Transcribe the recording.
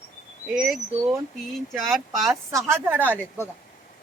1, 2, 3, 4, 5, 6 झाडं आलेत बघा.